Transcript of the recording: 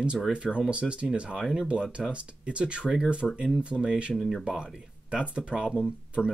Or if your homocysteine is high on your blood test, it's a trigger for inflammation in your body. That's the problem for